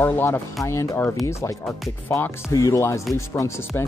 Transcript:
A lot of high-end RVs like Arctic Fox, who utilize leaf sprung suspension.